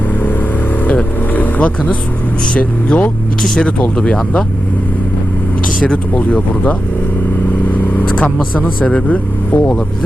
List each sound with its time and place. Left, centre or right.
0.9 s vehicle: left
2.5 s speech: left
6.1 s speech: left
7.9 s speech: left